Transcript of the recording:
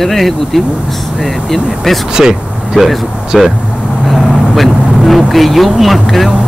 Ejecutivo tiene peso. Sí, Peso. Sí. Bueno, lo que yo más creo.